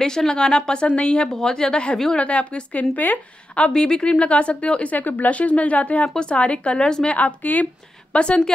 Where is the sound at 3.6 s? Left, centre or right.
Centre.